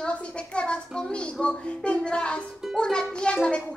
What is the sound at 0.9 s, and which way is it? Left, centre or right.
A woman's voice, centre.